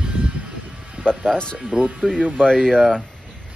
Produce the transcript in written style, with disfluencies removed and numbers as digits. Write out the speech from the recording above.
Batas brought to you by